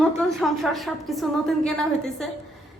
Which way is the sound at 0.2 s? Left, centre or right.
Centre.